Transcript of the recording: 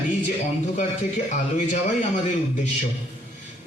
যে অন্ধকার থেকে আলোয় যাওয়াই আমাদের উদ্দেশ্য।